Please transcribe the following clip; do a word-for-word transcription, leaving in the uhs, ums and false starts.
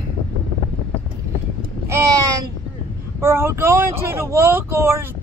And we're going to the Walgreens.